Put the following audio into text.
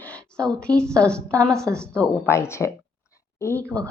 સૌથી સસ્તામાં સસ્તો ઉપાય છે. એક વખત.